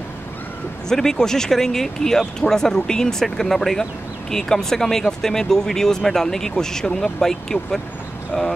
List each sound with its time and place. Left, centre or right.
0.8 s speech: centre
8.3 s speech: left